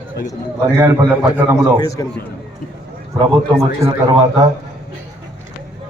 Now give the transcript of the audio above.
బనగానపల్లె పట్టణంలో ప్రభుత్వం వచ్చిన తర్వాత.